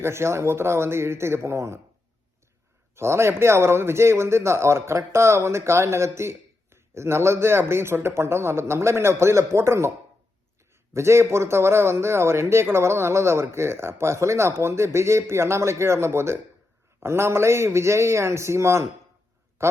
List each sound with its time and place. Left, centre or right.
0.0 s a man's voice: right
2.9 s a man's voice: right
10.9 s a man's voice: right